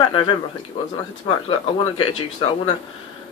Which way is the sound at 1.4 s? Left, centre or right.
Left.